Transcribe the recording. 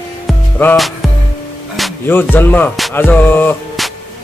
र यो जन्म आज।